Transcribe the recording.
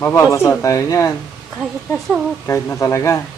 Mababasa tayo niyan. Kahit na, sir. Kahit na talaga.